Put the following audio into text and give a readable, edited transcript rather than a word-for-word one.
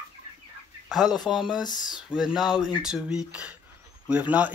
Hello farmers, we are now into week, we have now